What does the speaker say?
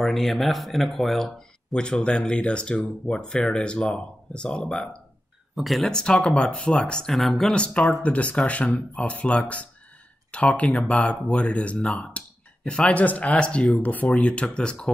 Or an EMF in a coil, which will then lead us to what Faraday's law is all about. Okay, let's talk about flux, and I'm going to start the discussion of flux talking about what it is not. If I just asked you before you took this